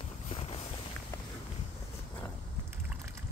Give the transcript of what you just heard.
(no speech)